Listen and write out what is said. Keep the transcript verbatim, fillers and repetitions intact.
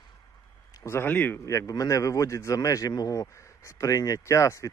Взагалі, якби мене виводять за межі мого сприйняття.